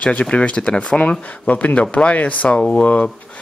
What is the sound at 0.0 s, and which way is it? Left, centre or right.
Speech, left.